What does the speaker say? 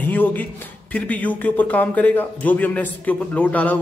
नहीं होगी, फिर भी यू के ऊपर काम करेगा। जो भी हमने इसके ऊपर लोड डाला।